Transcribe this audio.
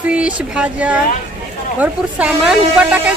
Fish, भाज्या, भरपूर सामान उभा टाकायचं.